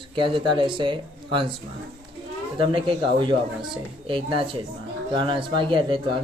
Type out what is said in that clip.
ક્યાં જતા રહેશે? અંશમાં. તો તમને કંઈક આવું જોવા મળશે. એકના છેદમાં ત્રણ અંશમાં ગયા એટલે ત્રણ.